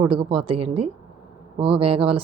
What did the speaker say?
ఉడికిపోతాయండి. వేగవలసిన.